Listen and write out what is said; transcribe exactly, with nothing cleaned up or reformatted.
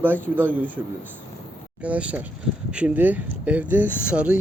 Belki bir daha görüşebiliriz. Arkadaşlar, şimdi evde sarı.